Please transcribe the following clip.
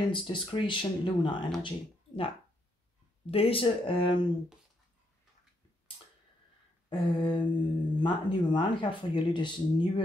Discretion, Lunar Energy. Nou, deze nieuwe maan gaat voor jullie dus nieuwe